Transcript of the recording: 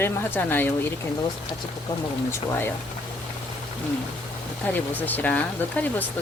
하잖아요. 이렇게 넣어서 같이 볶아 먹으면 좋아요. 느타리 버섯이랑, 느타리 버섯도.